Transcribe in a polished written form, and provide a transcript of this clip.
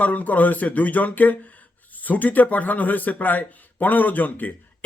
করা হয়েছে 2 জনকে, ছুটিতে পাঠানো হয়েছে প্রায় 15 জনকে।